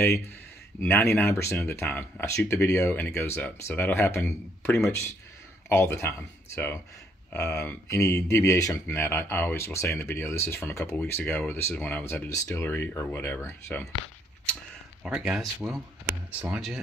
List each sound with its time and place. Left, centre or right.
0.8 s speech: left
8.8 s speech: left
15.0 s speech: centre